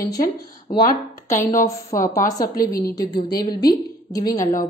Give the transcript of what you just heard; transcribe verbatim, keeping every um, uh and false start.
Mention what kind of uh, power supply we need to give. They will be giving allowable.